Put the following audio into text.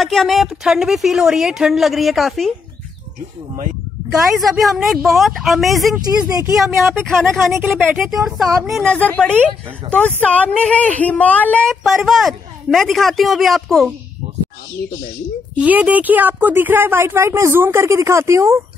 कि हमें ठंड भी फील हो रही है, ठंड लग रही है काफी। गाइस अभी हमने एक बहुत अमेजिंग चीज देखी। हम यहाँ पे खाना खाने के लिए बैठे थे और सामने नजर पड़ी तो सामने है हिमालय पर्वत। मैं दिखाती हूँ अभी आपको। ये देखिए, आपको दिख रहा है व्हाइट व्हाइट, मैं जूम करके दिखाती हूँ।